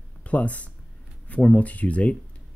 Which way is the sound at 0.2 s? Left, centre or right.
Left.